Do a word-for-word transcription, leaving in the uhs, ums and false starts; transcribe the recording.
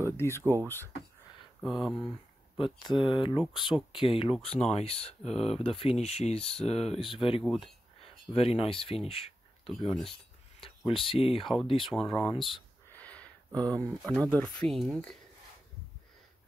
This goes. Um, but uh, looks okay, looks nice. Uh, the finish is, uh, is very good, very nice finish, to be honest. We'll see how this one runs. Um, another thing.